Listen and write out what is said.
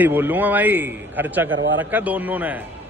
बोलूंगा भाई, खर्चा करवा रखा दोनों ने।